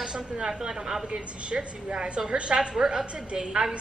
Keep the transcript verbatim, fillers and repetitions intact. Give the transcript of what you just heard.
Something that I feel like I'm obligated to share to you guys. So her shots were up to date. Obviously.